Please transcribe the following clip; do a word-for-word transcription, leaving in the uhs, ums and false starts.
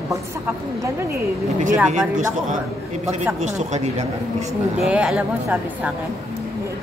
Bagsak ako ganun eh. Ibig sabihin gusto Binabaril ako. ka, ibig sabihin Bagsak gusto ka nilang artista. Hindi, alam mo, sabi sa akin,